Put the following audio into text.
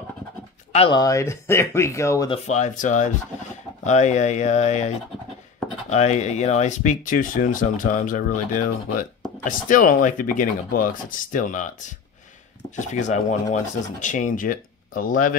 I lied. There we go with the 5 times. You know, I speak too soon sometimes. I really do. But I still don't like the beginning of books. It's still not. Just because I won once doesn't change it. 11.